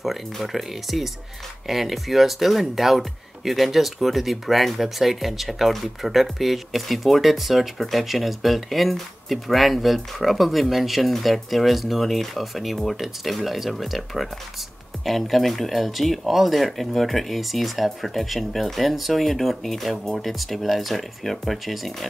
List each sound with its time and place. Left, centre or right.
0.0 s speech: centre